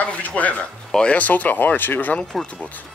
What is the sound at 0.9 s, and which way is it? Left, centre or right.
Speech, left.